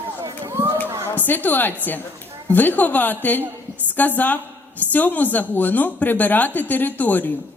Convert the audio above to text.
Ситуація. Вихователь сказав всьому загону прибирати територію.